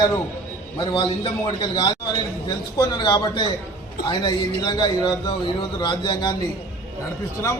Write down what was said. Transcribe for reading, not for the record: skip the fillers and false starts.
మరి వాళ్ళ ఇంటి ముంగడికెళ్ళి కానీ అనేది తెలుసుకున్నాడు కాబట్టి ఆయన ఈ విధంగా ఈరోజు రాజ్యాంగాన్ని నడిపిస్తున్నాం.